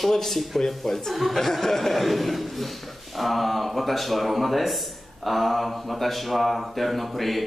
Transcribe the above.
Що ви всі по-японськи? 私はロマです。私はテルノプリ。